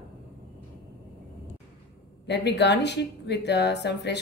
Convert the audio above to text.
Let me garnish it with some fresh